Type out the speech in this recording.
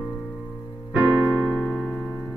(no speech)